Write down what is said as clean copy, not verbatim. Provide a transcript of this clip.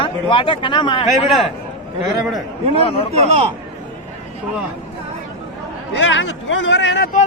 ವಾಟ ಕಣ. ಕೈ ಬಿಡ, ಬಿಡ. ಏ, ಹಂಗ ತಗೊಂಡ್ ಹೊರ ಏನಾಯ್ತು?